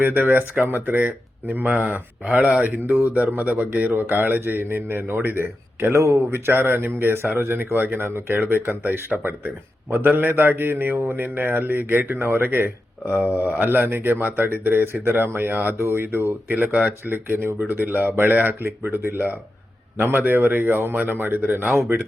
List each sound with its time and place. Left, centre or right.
0.0 s a man's voice: right
8.0 s a man's voice: right